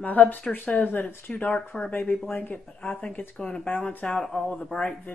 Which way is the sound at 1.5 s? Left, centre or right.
Left.